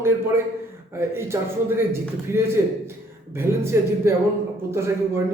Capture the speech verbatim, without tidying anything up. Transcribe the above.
এরপরে এই চার শূন্য থেকে জিতে ফিরে এসে ভ্যালেন্সিয়া জিতবে এমন প্রত্যাশা কেউ করেনি।